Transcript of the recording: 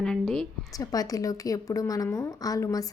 అండి. చపాతీలోకి ఎప్పుడు మనము ఆలు మసాలా.